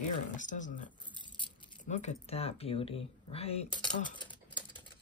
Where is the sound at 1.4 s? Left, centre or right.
Left.